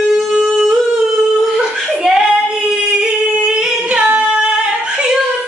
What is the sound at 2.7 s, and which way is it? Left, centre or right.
Singing, centre.